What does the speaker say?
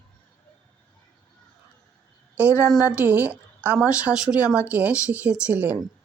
এই রান্নাটি আমার শাশুড়ি আমাকে শিখিয়েছিলেন।